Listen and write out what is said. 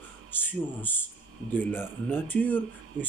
Sciences de la nature.